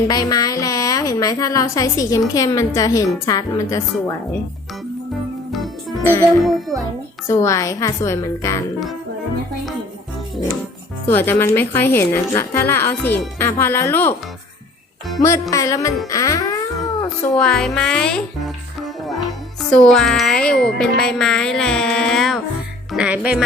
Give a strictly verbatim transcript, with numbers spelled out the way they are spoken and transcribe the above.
ใบไม้แล้วเห็นไหมถ้าเราใช้สีเข้มๆมันจะเห็นชัดมันจะสวย สีชมพูสวยไหม สวยค่ะสวยเหมือนกัน สวยไม่ค่อยเห็นอะ อืมสวยแต่มันไม่ค่อยเห็นนะถ้าเราเอาสีอ่ะพอแล้วลูก มืดไปแล้วมันอ้าวสวยไหม สวย สวยโอ้เป็นใบไม้แล้ว ไหนใบไม้